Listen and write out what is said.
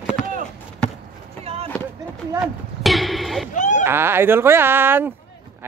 Ah, idol ko yan.